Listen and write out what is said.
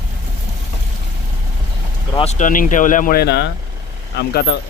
Cross turning ठेवल्यामुळे ना आमका तर.